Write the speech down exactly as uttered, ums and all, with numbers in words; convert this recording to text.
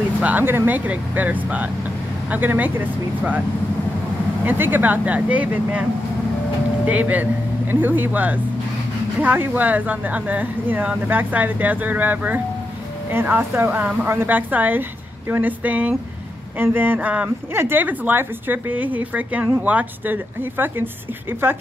Spot. I'm gonna make it a better spot. I'm gonna make it a sweet spot. And think about that. David, man. David, and who he was, and how he was on the, on the, you know, on the backside of the desert or whatever. And also um, on the backside doing his thing. And then, um, you know, David's life is trippy. He freaking watched it. He fucking, he fucking.